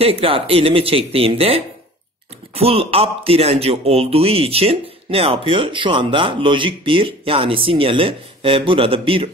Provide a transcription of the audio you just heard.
Tekrar elimi çektiğimde pull up direnci olduğu için ne yapıyor? Şu anda lojik 1, yani sinyali burada 1.